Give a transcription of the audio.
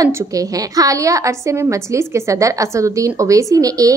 बन चुके हैं। हालिया अरसे में मजलिस के सदर असदुद्दीन ओवैसी ने एक